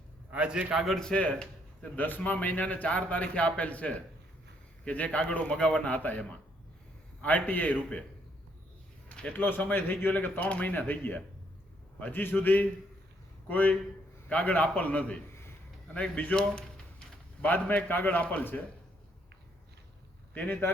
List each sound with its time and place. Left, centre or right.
0.3 s a man's voice: centre
0.9 s a man's voice: centre
2.0 s a man's voice: left
9.0 s a sound: centre
9.4 s a man's voice: left
16.3 s speech: centre
17.4 s a man's voice: left